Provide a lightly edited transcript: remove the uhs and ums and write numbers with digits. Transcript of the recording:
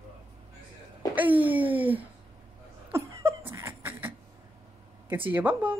Ay. Can see your bum bum.